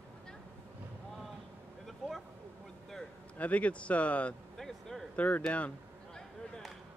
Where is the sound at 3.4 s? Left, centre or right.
Left.